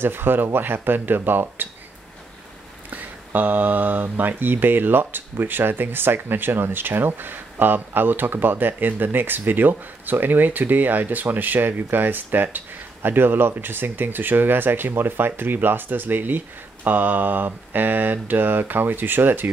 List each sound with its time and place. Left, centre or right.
0.0 s speech: right
2.9 s speech: right